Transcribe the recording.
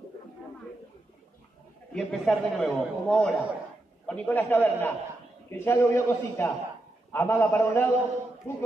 Y empezar de nuevo, como ahora, con Nicolás Taberna, que ya lo vio cosita. Amaga para un lado, busca.